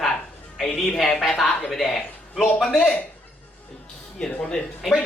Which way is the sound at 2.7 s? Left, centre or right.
Left.